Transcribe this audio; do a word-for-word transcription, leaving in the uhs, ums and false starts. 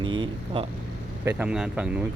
นี้ก็ ไปทำงานฝั่งนู้น